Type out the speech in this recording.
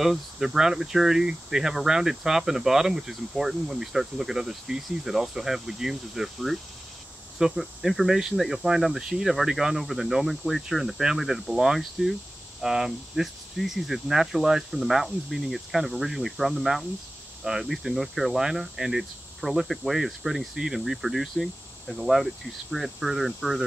They're brown at maturity. They have a rounded top and a bottom, which is important when we start to look at other species that also have legumes as their fruit. So for information that you'll find on the sheet, I've already gone over the nomenclature and the family that it belongs to. This species is naturalized from the mountains, meaning it's kind of originally from the mountains, at least in North Carolina, and its prolific way of spreading seed and reproducing has allowed it to spread further and further.